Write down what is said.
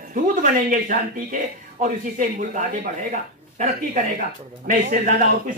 दूत बनेंगे शांति के, और उसी से मुल्क आगे बढ़ेगा, तरक्की करेगा। मैं इससे ज्यादा और कुछ।